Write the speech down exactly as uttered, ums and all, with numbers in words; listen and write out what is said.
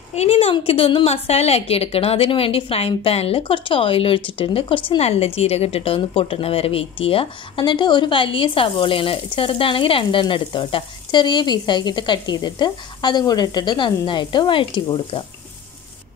ഇനി നമുക്കിതൊന്ന് മസാല ആക്കി എടുക്കണം. അതിന് വേണ്ടി ഫ്രൈ പാനിൽ കുറച്ച് ഓയിൽ ഒഴിച്ചിട്ടുണ്ട്. കുറച്ച് നല്ല ജീരകം ഇട്ടിട്ട് ഒന്ന് പൊട്ടണ വരെ വെയിറ്റ് ചെയ്യുക. എന്നിട്ട് ഒരു വലിയ സവോളയാണ്, ചെറുതാണെങ്കിൽ രണ്ടെണ്ണം എടുത്തോട്ടാ, ചെറിയ പീസാക്കിയിട്ട് കട്ട് ചെയ്തിട്ട് അതും കൂടെ ഇട്ടിട്ട് നന്നായിട്ട് വഴറ്റി കൊടുക്കുക.